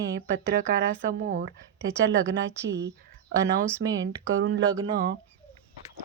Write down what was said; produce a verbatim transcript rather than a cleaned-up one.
पत्रकारांसमोर त्याच्या लग्नाची अनाउन्समेंट करून लग्न.